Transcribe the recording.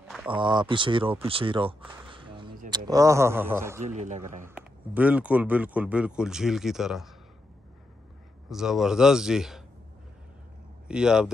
हाँ पीछे ही रहो, पीछे ही रहो। हाँ हाँ हाँ हाँ, झील भी लग रहा है। बिल्कुल बिल्कुल बिल्कुल झील की तरह। ज़बरदस्त जी। ये आप।